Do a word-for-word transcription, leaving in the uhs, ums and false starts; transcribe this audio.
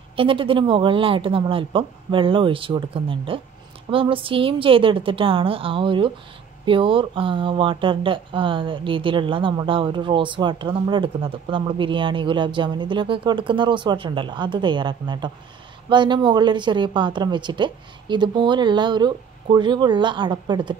എന്നിട്ട് ഇതിന് മുകളിലായിട്ട് നമ്മൾ അല്പം വെള്ളം ഒഴിച്ചു കൊടുക്കുന്നുണ്ട്. അപ്പോൾ നമ്മൾ സ്റ്റീം ചെയ്തെടുത്തിട്ടാണ് ആ ഒരു പ്യൂർ വാട്ടറിന്റെ രീതിയിലുള്ള നമ്മുടെ ആ ഒരു റോസ് വാട്ടർ നമ്മൾ എടുക്കുന്നത്. ഇപ്പോൾ നമ്മൾ ബിരിയാണി, ഗുലാബ് ജാമുൻ ഇതിലൊക്കെ എടുക്കുന്ന റോസ് വാട്ടർ ഉണ്ടല്ലോ, അത് തയ്യാറാക്കുന്നത് കേട്ടോ. അപ്പോൾ അതിന്റെ മുകളിലൊരു ചെറിയ പാത്രം വെച്ചിട്ട് ഇതുപോലുള്ള ഒരു കുഴിവുള്ള അടപ്പെടുത്തിട്ട്.